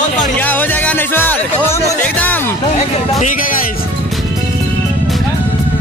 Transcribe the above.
क्या हो जाएगा ना इस बार एकदम ठीक है गाइस।